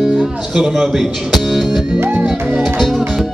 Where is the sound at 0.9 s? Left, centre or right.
Centre.